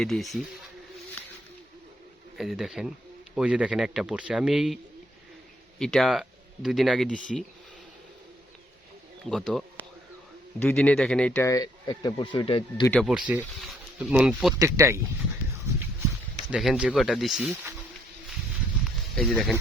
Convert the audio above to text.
দিয়েছি। এই যে দেখেন, ওই যে দেখেন একটা পড়ছে। আমি এটা 2 দিন আগে দিছি, গত 2 দিনে দেখেন এটা একটা পড়ছে, ওইটা দুইটা পড়ছে, মন প্রত্যেকটাই দেখেন যে কটা দিছি। এই যে দেখেন।